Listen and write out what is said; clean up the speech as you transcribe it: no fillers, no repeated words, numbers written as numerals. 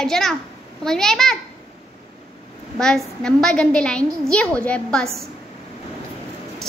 जाना, समझ में आई बात? बस नंबर गंदे लाएंगी, ये हो जाए बस।